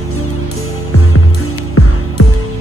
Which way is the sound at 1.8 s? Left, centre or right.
Left.